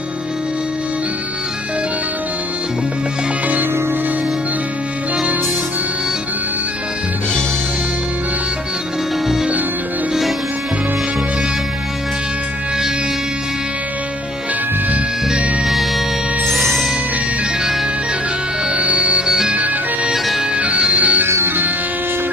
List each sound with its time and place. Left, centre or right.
5.1 s music: right
15.6 s music: centre
18.7 s music: right
20.5 s music: right
21.5 s music: right